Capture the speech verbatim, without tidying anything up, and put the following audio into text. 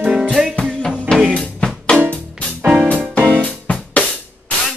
Me take you there. I